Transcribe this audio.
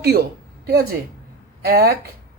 ঠিক আছে, এক।